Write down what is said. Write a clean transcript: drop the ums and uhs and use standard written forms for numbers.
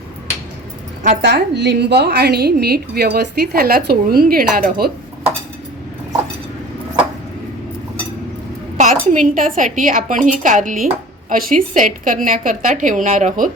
आता लिंब आणि मीठ व्यवस्थित ह्याला चोळून घेणार आहोत. 5 मिनिटासाठी आपण ही कारली अशी सेट करण्याकरता ठेवणार आहोत.